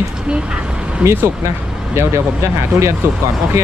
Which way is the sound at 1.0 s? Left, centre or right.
Centre.